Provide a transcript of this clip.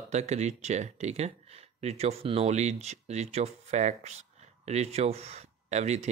तक रिच है, ठीक है, rich of knowledge, rich of facts, rich of everything।